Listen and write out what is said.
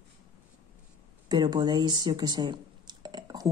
Pero podéis, yo qué sé,